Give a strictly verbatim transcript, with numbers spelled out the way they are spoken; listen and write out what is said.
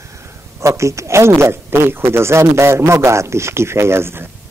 akik engedték, hogy az ember magát is kifejezze.